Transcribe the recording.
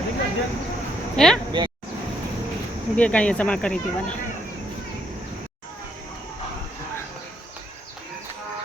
હે, બેગ અહીંયા જમા કરી દેવાના.